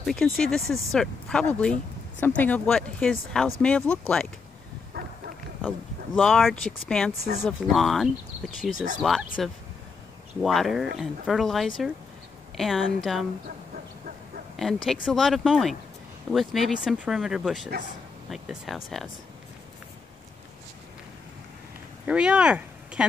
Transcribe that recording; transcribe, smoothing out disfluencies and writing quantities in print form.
We can see this is probably something of what his house may have looked like. A large expanses of lawn, which uses lots of water and fertilizer, and takes a lot of mowing, with maybe some perimeter bushes like this house has. Here we are,